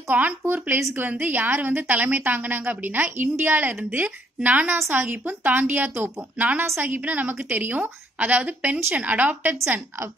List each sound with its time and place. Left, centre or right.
0.4 s a woman's voice: right